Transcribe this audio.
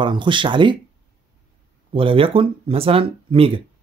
هنخش عليه ولو يكن مثلا ميجا.